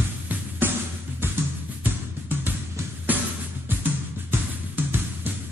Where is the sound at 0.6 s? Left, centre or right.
Right.